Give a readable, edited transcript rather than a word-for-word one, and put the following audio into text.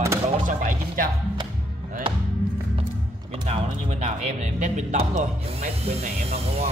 Robot 67900. Đấy. Bên nào nó như bên nào, em này em test bên đóng thôi, em mấy bên này em không có.